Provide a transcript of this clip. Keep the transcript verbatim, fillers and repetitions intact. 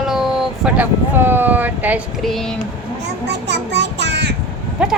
ચલો ફટાફટ આઈસ્ક્રીમ.